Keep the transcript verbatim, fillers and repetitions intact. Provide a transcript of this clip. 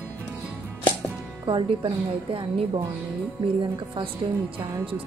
Quality పరంగా అయితే అన్నీ బాగున్నాయి. మీరు కనుక ఫస్ట్ టైం ఈ ఛానల్ చూస్తే.